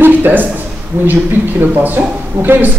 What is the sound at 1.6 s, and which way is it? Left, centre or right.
A man's voice, right.